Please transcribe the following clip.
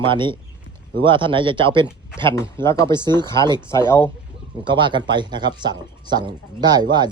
มาณนี้ หรือว่าท่านไหนอยากจะเอาเป็นแผ่นแล้วก็ไปซื้อขาเหล็กใส่เอา ก็ว่ากันไปนะครับ สั่งได้ว่า